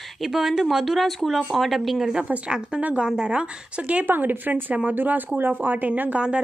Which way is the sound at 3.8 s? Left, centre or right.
Right.